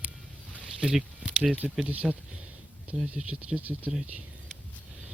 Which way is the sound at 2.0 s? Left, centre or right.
Centre.